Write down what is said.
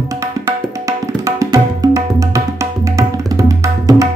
(no speech)